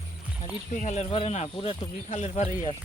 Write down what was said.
আর একটু খালের পারে না, পুরো টুকি খালের পারেই আছে।